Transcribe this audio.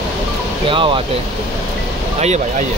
क्या बात है, आइए भाई आइए।